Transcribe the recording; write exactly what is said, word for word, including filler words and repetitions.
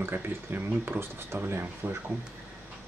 Накопителя мы просто вставляем флешку.